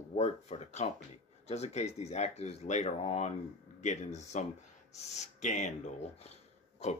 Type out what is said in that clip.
Work for the company. Just in case these actors later on get into some scandal, quote.